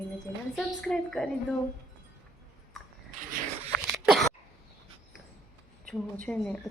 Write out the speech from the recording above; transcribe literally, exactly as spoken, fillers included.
Channel subscribe કરી દો. જો છે ને.